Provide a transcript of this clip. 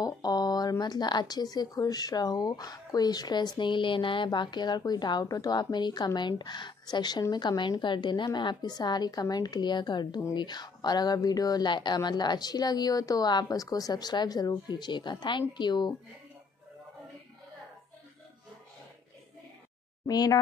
और मतलब अच्छे से खुश रहो, कोई स्ट्रेस नहीं लेना है। बाकी अगर कोई डाउट हो तो आप मेरी कमेंट सेक्शन में कमेंट कर देना, मैं आपकी सारी कमेंट क्लियर कर दूँगी। और अगर वीडियो मतलब अच्छी लगी हो तो आप उसको सब्सक्राइब ज़रूर कीजिएगा। Thank you. मेरा।